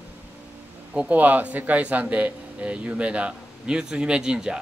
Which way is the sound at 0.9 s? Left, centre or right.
Centre.